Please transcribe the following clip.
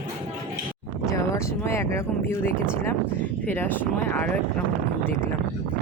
যাওয়ার সময় একরকম ভিউ দেখেছিলাম, ফেরার সময় আরও একরকম ভিউ দেখলাম।